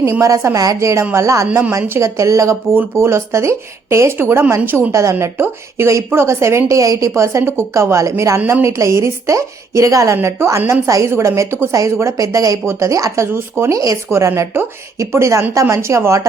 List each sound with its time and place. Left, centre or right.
0.2 s a woman's voice: right